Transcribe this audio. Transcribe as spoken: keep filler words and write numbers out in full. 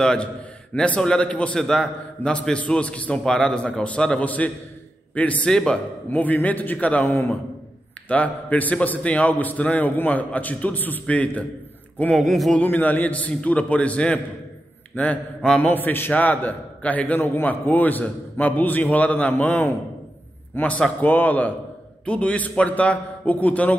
Nessa olhada que você dá nas pessoas que estão paradas na calçada, você perceba o movimento de cada uma, tá? Perceba se tem algo estranho, alguma atitude suspeita, como algum volume na linha de cintura, por exemplo, né? Uma mão fechada, carregando alguma coisa, uma blusa enrolada na mão, uma sacola. Tudo isso pode estar ocultando